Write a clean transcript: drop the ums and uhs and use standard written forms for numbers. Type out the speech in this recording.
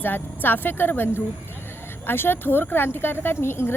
आझाद, चाफेकर बंधू अशा थोर क्रांतिकारकांनी इंग्रज.